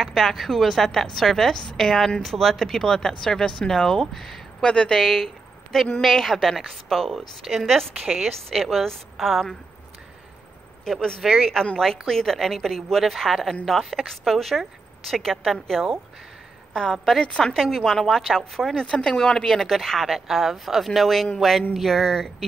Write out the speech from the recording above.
Back who was at that service and let the people at that service know whether they may have been exposed. In this case, it was very unlikely that anybody would have had enough exposure to get them ill. But it's something we want to watch out for, and it's something we want to be in a good habit of knowing when your